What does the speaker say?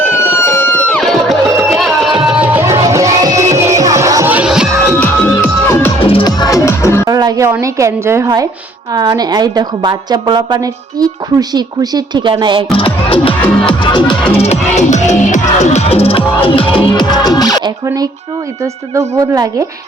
লাগে, অনেক এনজয় হয়। মানে এই দেখো বাচ্চা পোলাপানের কি খুশি, খুশির ঠিকানা এক। এখন একটু ইতস্তত বোধ লাগে।